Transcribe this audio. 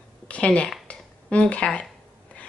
Connect. Okay.